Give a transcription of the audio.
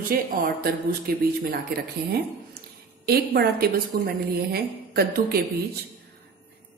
और तरबूज के बीज मिला के रखे हैं। एक बड़ा टेबलस्पून मैंने लिए हैं कद्दू के बीज।